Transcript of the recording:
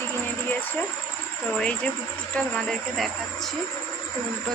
কিনে দিয়েছে। তো এই যে কুর্তিটা তোমাদেরকে দেখাচ্ছি, তো উল্টো।